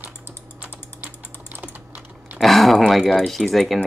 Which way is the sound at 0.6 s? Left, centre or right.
Right.